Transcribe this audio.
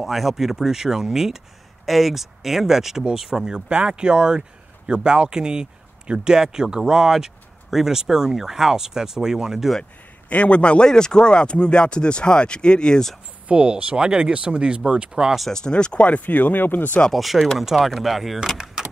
I help you to produce your own meat, eggs, and vegetables from your backyard, your balcony, your deck, your garage, or even a spare room in your house if that's the way you want to do it. And with my latest growouts moved out to this hutch, it is full. So I got to get some of these birds processed, and there's quite a few. Let me open this up. I'll show you what I'm talking about here.